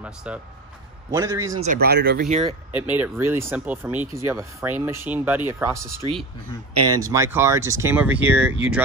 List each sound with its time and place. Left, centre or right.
0.0 s speech: centre
1.6 s speech: right
2.7 s speech: centre